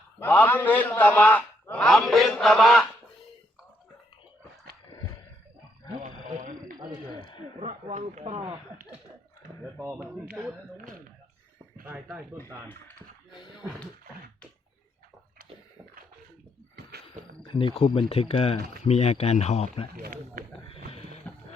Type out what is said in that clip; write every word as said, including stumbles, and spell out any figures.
บำเพ็ญตบะบำเพ็ญตบะ ระวังต่อ เดี๋ยวตอมันขึ้นตุ๊ด ใต้ใต้ต้นตาล ทีนี้คู่บันทึกก็มีอาการหอบแล้ว